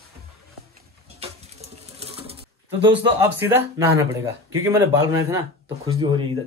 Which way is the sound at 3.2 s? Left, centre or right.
Centre.